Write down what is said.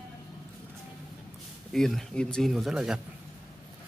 Yên zin còn rất là đẹp.